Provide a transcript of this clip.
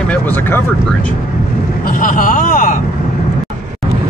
It was a covered bridge. Ha ha!